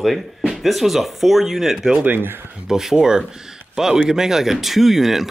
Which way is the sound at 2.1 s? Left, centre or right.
Right.